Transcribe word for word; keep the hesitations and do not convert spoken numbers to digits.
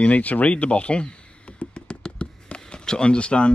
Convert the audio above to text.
You need to read the bottle to understand.